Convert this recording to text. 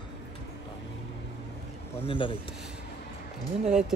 ಪನ್ನೊಂದರ. ಪನ್ನೊಂದರ.